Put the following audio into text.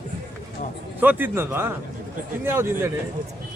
ಸೋತಿದ್ನಲ್ವಾ? ಇನ್ಯಾವ್ದು ಹಿನ್ನಡೆ?